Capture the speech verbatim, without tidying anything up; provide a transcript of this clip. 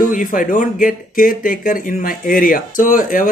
If I don't get caretaker in my area? So.